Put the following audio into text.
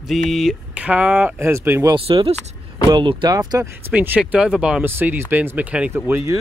The car has been well serviced, well looked after. It's been checked over by a Mercedes-Benz mechanic that we use.